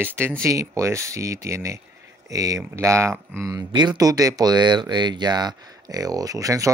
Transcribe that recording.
Este en sí, pues sí tiene la virtud de poder ya, o su sensor.